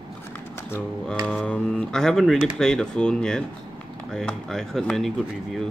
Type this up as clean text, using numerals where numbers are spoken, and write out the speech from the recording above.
So I haven't really played the phone yet. I heard many good reviews.